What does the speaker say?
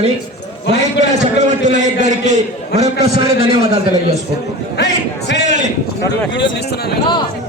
వారికి కూడా చక్రవర్తి నాయక్ గారికి మరొక్కసారి ధన్యవాదాలు తెలియజేసుకుంటున్నాం. సరే.